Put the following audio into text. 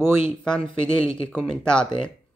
Voi fan fedeli che commentate.